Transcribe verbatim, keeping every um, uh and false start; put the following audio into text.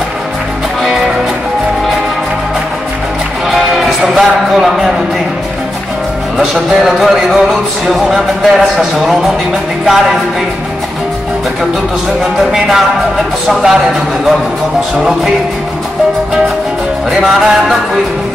Io sto bene con la mia routine, lascio a te la tua rivoluzione, mi interessa solo non dimenticare il PIN, perché ho tutto sul mio terminale e posso andare dove voglio con un solo click, rimanendo qui.